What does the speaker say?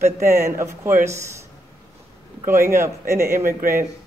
But then, of course, growing up an immigrant,